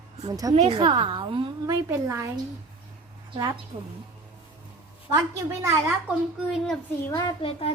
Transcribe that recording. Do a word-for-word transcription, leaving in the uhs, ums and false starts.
มันชอบ ไม่ กินแบบ ขาวไม่เป็นไร ครับผม วากิวไปไหนแล้วกลมกลืนกับสีมากเลยตอน